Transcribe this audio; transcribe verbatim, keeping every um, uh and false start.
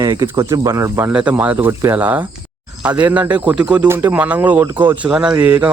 ఎక్కించుకొచ్చి బండ్లు బండ్లు అయితే మాదైతే కొట్టిపియాలా. అదేంటంటే కొద్ది కొద్ది ఉంటే మనం కూడా కొట్టుకోవచ్చు, కానీ అది ఏకంగా.